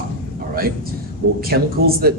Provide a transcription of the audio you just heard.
All right. Well, chemicals that